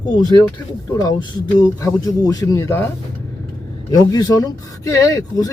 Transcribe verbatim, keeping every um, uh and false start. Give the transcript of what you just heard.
오세요. 태국도 라오스도 가지고 오십니다. 여기서는 크게 그것을.